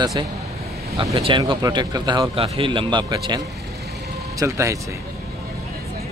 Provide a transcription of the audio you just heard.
से आपके चैन को प्रोटेक्ट करता है और काफ़ी लंबा आपका चैन चलता है इससे।